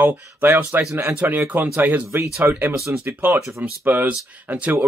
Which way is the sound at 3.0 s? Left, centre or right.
Right.